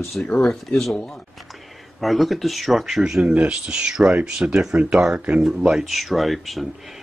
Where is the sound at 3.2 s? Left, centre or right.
Right.